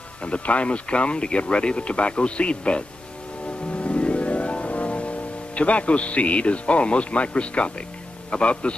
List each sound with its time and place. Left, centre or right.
0.2 s speech: left
3.7 s music: left
8.3 s speech: left